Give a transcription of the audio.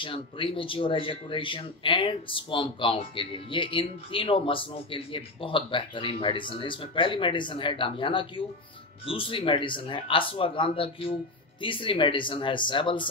Premature ejaculation and sperm count के लिए, ये इन तीनों मसलों के लिए बहुत बेहतरीन मेडिसिन है। इसमें पहली मेडिसिन है डामियाना क्यू, दूसरी मेडिसिन है अश्वगंधा क्यू, तीसरी मेडिसिन है सेबल।